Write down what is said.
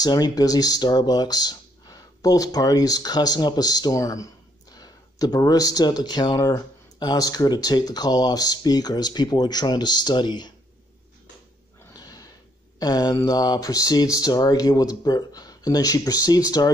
Semi-busy Starbucks, both parties cussing up a storm. The barista at the counter asked her to take the call off speaker as people were trying to study, and proceeds to argue with and then she proceeds to argue.